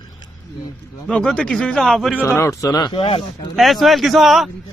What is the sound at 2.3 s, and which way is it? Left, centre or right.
Speech, left.